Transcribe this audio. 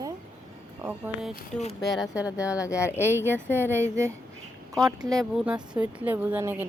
ওপরে একটু বেড়া চেরা দেওয়া লাগে। আর এই গাছের এই যে কটলেবু না সুইট লেবু জানি।